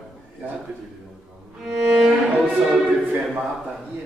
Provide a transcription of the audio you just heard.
Yeah. Also the fermata here.